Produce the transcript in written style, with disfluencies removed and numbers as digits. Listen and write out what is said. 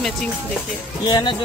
Matching देखिए। ये है ना जो।